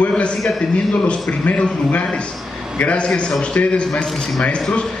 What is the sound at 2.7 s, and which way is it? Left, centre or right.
A man's voice, left.